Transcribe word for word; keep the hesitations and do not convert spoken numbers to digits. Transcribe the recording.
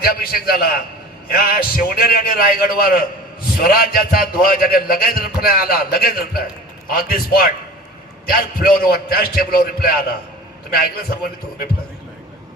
राज्याभिषेक झाला. या शिवनेरी आणि रायगडवर स्वराज्याचा ध्वज आणि लगेच रिप्लाय आला, लगेच reply on the spot, त्याच फ्लोअरवर, त्याच टेबलवर रिप्लाय आला. तुम्ही ऐकलं सर्वांनी तो रिप्लाय?